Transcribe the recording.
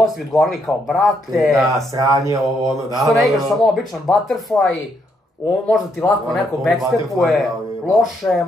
Gosti bi odgovorili kao, brate, Da, sranje, ovo, ono, da. što ne igraš samo običan butterfly, ovo možda ti lako neko backstepuje, loše je.